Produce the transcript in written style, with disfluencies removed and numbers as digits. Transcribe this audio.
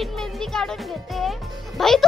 मेहंदी काढून घेते भाई.